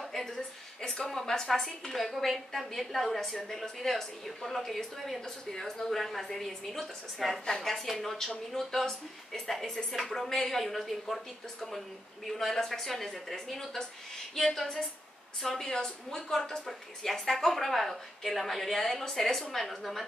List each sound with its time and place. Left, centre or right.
0.2 s a woman's voice: centre
12.3 s speech: centre
14.3 s a sound: centre
15.4 s speech: centre